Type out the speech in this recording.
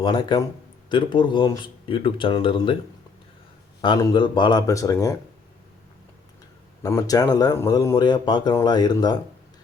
வணக்கம். Tiruppur Holmes YouTube சேனலிருந்து நான் உங்கள் பாலா பேசுகிறேங்க. நம்ம சேனலை முதல் முறையாக பார்க்குறவங்களா இருந்தால்